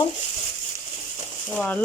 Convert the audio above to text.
Yuvarlak.